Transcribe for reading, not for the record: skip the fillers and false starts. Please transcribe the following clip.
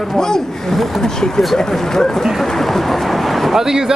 I think he was.